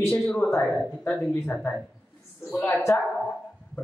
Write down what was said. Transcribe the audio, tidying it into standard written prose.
विषय शुरू होता है, इतना इंग्लिश आता है. तो बोला, अच्छा.